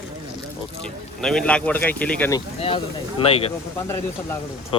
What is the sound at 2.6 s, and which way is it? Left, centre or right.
Speech, left.